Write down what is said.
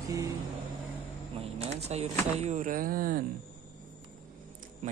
Mainan sayur-sayuran.